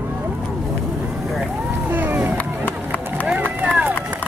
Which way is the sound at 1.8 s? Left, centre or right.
Right.